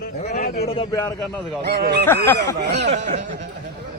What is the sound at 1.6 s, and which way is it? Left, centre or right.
Speech, right.